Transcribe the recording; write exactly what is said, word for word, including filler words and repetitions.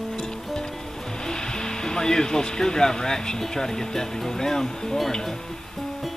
I'm gonna use a little screwdriver action to try to get that to go down far enough.